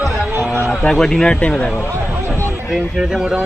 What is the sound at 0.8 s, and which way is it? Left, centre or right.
Speech, centre.